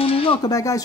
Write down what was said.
Welcome back, guys.